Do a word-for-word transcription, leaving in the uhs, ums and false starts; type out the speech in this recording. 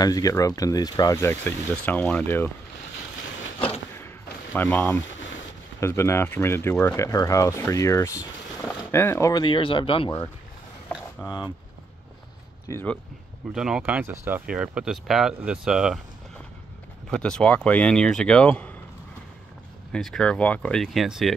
Sometimes you get roped into these projects that you just don't want to do. My mom has been after me to do work at her house for years, and over the years I've done work. Um, geez, what, we've done all kinds of stuff here. I put this pat, this uh, I put this walkway in years ago. Nice curved walkway. You can't see it.